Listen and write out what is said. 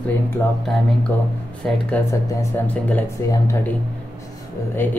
Screen clock timing को set कर सकते हैं सैमसंग गैलेक्सी M30।